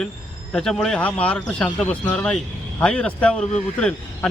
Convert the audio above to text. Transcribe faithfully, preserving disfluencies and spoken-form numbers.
त्याच्यामुळे हा महाराष्ट्र शांत बसणार नाही, हाही रस्त्यावर उतरेल. आणि.